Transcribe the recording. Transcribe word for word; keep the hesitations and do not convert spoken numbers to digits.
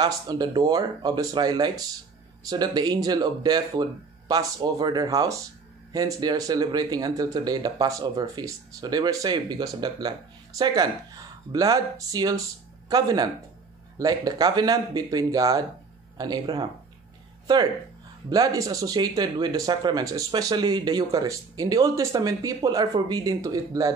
On the door of the Israelites so that the angel of death would pass over their house. Hence, they are celebrating until today the Passover feast. So they were saved because of that blood. Second, blood seals covenant, like the covenant between God and Abraham. Third, blood is associated with the sacraments, especially the Eucharist. In the Old Testament, people are forbidden to eat blood.